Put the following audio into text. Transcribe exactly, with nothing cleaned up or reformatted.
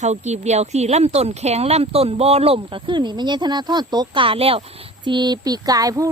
เขากีบเดียวที่ลำต้นแข็งลำต้นบ่ล่มก็คือนี่แม่ยายธนาธรตกกาแล้ว ที่ปีกายผู้